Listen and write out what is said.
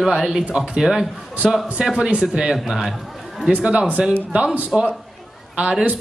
Være litt aktiv i dag. Så se på disse tre jentene her. De skal danse en dans, og er dere